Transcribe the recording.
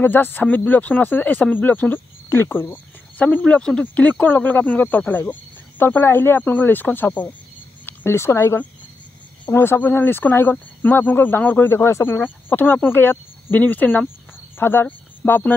Just submit বুলি option আছে, এই ছাবমিট বুলি অপশ্যনটোত ক্লিক কৰিব। ছাবমিট বুলি অপশ্যনটোত ক্লিক কৰাৰ লগে লগে আপোনালোকে তলফালে আহিব। তলফালে আহিলে আপোনালোকে লিষ্টখন চাব পাব। লিষ্টখন আহি গ'ল, আপোনালোকে চাব পাৰিছে, লিষ্টখন আহি গ'ল। মই আপোনালোকক ডাঙৰ কৰি দেখুৱাই আছোঁ। আপোনালোকে প্ৰথমে আপোনালোকে ইয়াত বেনিফিচিয়াৰীৰ নাম, ফাদাৰ বা আপোনাৰ।